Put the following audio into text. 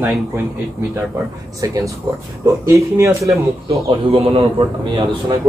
9.8 meter per second square. তো এইখিনি আছিলে মুক্ত অধোগমনৰ ওপৰত আমি আলোচনা।